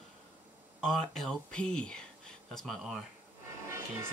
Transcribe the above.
RLP. That's my R. Can you see?